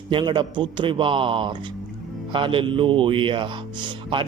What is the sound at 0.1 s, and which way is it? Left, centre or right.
A man's voice, centre.